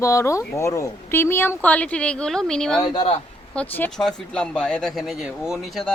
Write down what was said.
বড় বড় প্রিমিয়াম কোয়ালিটির এগুলো মিনিমাম হচ্ছে 6 ফিট লম্বা। এ দেখেন, এই যে ও নিচে।